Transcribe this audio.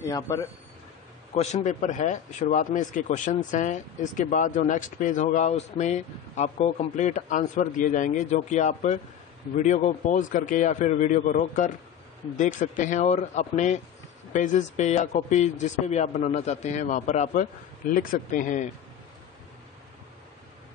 यहाँ पर question paper है, शुरुआत में इसके क्वेश्चंस हैं, इसके बाद जो नेक्स्ट पेज होगा उसमें आपको कंप्लीट आंसर दिए जाएंगे, जो कि आप वीडियो को पॉज करके या फिर वीडियो को रोक कर देख सकते हैं और अपने पेजेस पे या कॉपी जिस पे भी आप बनाना चाहते हैं वहाँ पर आप लिख सकते हैं।